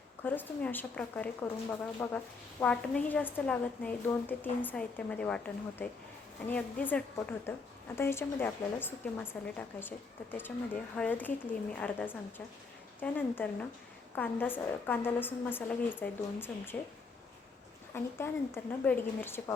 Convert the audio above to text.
खरंच तुम्ही अशा प्रकारे करून बघा. बघा, वाटणंही जास्त लागत नाही, 2 ते 3 साहित्यामध्ये वाटण होतं आहे आणि अगदी झटपट होतं. आता ह्याच्यामध्ये आपल्याला सुके मसाले टाकायचे, तर त्याच्यामध्ये हळद घेतली मी अर्धा चमचा. त्यानंतरनं कांदा लसूण मसाला घ्यायचा आहे 2 चमचे आणि त्यानंतरनं बेडगी मिरची पावडर.